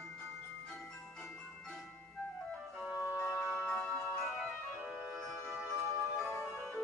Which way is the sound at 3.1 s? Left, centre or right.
Centre.